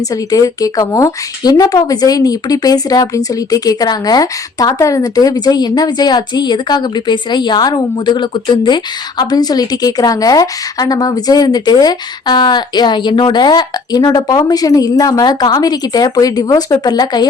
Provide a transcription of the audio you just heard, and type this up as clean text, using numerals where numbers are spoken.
சொல்லிட்டு கேட்கவும், என்னப்பா விஜய் நீ இப்படி பேசுற அப்படின்னு சொல்லிட்டு கேட்குறாங்க. தாத்தா இருந்துட்டு, விஜய் என்ன விஜய் ஆச்சு, எதுக்காக இப்படி பேசுற, யார் உன் முதுகுல குத்துந்து அப்படின்னு சொல்லிட்டு கேட்குறாங்க. நம்ம விஜய் இருந்துட்டு, என்னோட பெர்மிஷன் இல்லாம காவேரி கிட்ட போய் டிவோர்ஸ் பேப்பர்ல கை